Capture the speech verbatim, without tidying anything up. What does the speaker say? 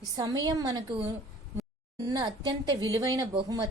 సమయం మనకు ఉన్న అత్యంత విలువైన బహుమతి.